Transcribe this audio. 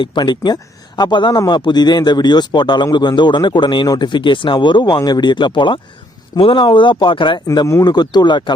Click பண்ணிக்கங்க. அப்போ தான் நம்ம புதிதே இந்த வீடியோஸ் போட்டாலும் உங்களுக்கு வந்து உடனுக்குடனே நோட்டிஃபிகேஷனாக வரும். வாங்க வீடியோக்குள்ள போகலாம். முதலாவதாக பார்க்குற இந்த 3 கொத்து உள்ள.